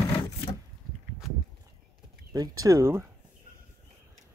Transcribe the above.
Big tube.